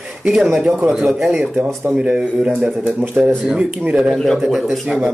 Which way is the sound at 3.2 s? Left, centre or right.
Right.